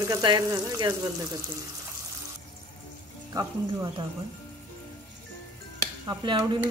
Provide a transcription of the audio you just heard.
तडका तयार झाला, गॅस बंद करते मी. कापून घेऊ आता आपण आपल्या आवडीनुसार.